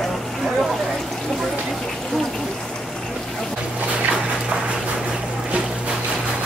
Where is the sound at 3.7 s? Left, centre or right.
Right.